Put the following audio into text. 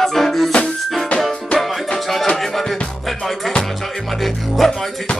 Almighty Jah Jah him a the, Almighty Jah Jah him a the, Almighty.